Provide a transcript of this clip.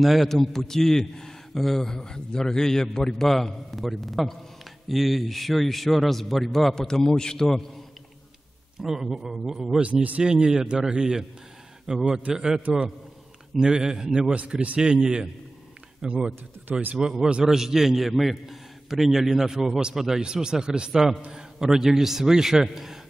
На этом пути, дорогие, борьба, борьба и еще, еще раз борьба, потому что вознесение, дорогие, вот это не воскресение, вот, то есть возрождение. Мы приняли нашего Господа Иисуса Христа, родились свыше.